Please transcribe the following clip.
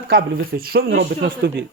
Кабель висить, що він робить на стовбі?